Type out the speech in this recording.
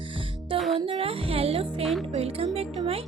তো বন্ধুরা, hello friend, welcome back to my